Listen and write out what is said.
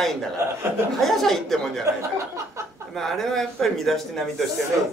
いんだから、速さいってもんじゃないんだから。まああれはやっぱり身だしなみとしてね。